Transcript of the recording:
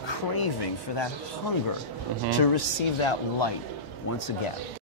Craving, for that hunger to receive that light once again.